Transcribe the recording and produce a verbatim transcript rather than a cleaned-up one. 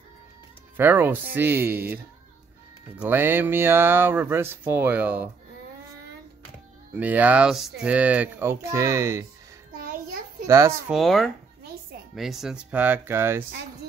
Ferroseed. Glameow Reverse Foil. Meowstic. Okay. That's for Mason. Mason's pack, guys.